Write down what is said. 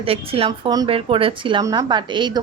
দেখছিলাম, ফোন বের করেছিলাম না, বাট এই।